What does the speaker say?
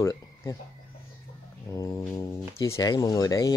Được. Chia sẻ với mọi người để.